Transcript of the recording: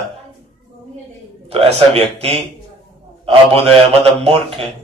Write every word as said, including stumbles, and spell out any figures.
तो ऐसा व्यक्ति अबुधया मतलब मूर्ख है।